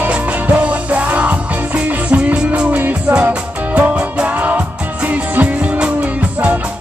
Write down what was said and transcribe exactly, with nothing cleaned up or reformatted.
Going down, see sweet Louisa. Going down, see sweet Louisa.